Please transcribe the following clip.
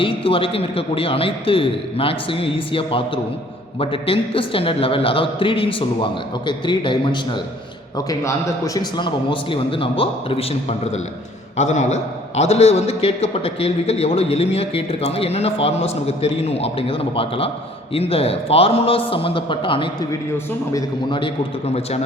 Eighth வரைக்கும் இருக்கக்கூடிய அனைத்து மேக்ஸையும் ஈஸியாக பார்த்துருவோம். But 10th standard level, அதாவது 3Dன்னு சொல்லுவாங்க, ஓகே, 3 டைமென்ஷனல், ஓகேங்களா? அந்த கொஷின்ஸ்லாம் நம்ம மோஸ்ட்லி வந்து நம்ம ரிவிஷன் பண்ணுறதில்ல. அதனால் அதில் வந்து கேட்கப்பட்ட கேள்விகள் எவ்வளோ எளிமையாக கேட்டிருக்காங்க, என்னென்ன ஃபார்முலாஸ் நமக்கு தெரியணும் அப்படிங்கிறத நம்ம பார்க்கலாம். இந்த ஃபார்முலாஸ் சம்மந்தப்பட்ட அனைத்து வீடியோஸும் நம்ம இதுக்கு முன்னாடியே கொடுத்துருக்கோம் நம்ம சேனல்.